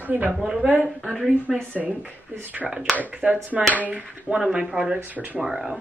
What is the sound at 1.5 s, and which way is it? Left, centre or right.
Speech, centre.